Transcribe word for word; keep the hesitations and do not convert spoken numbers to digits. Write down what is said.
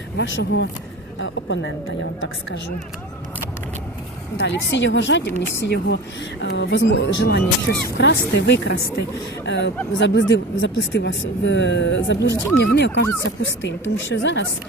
Вашого е, опонента, я вам так скажу. Далі, всі його жадібність, всі його е, возмо- желання щось вкрасти, викрасти, е, заблизди- заплести вас в заблуждення, вони окажуться пустим. Тому що зараз.